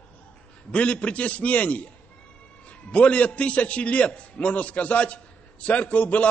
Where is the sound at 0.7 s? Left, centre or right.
Centre.